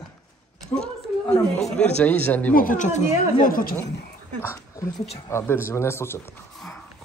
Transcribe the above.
ベルちゃんいいじゃん、リボン。もう取っちゃった。もう取っちゃったね。これ取っちゃう。あ、ベル自分のやつ取っちゃった。